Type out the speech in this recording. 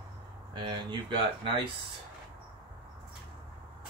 And you've got nice